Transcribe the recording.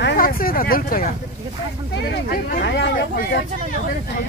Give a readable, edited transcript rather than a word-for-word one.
박스에다 넣을 거야. 아니, 거기다.